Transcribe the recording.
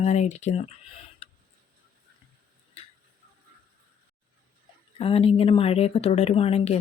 അങ്ങനെ ഇരിക്കുന്നു. അങ്ങനെ ഇങ്ങനെ മഴയൊക്കെ തുടരുവാണെങ്കിൽ.